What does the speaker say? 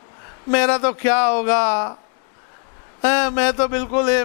मेरा तो क्या होगा, मैं तो बिल्कुल।